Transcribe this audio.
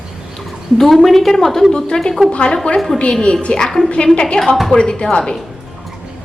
2 মিনিটের মতন দুধটাকে খুব ভালো করে ফুটিয়ে নিয়েছি। এখন ফ্লেমটাকে অফ করে দিতে হবে।